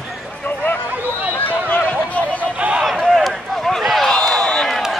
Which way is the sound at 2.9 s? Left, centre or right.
Centre.